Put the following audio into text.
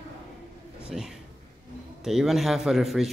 See, they even have a refrigerator.